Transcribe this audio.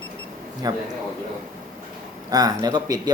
ครับ ยังไม่ออกอยู่แล้ว แล้วก็ปิดเรียบ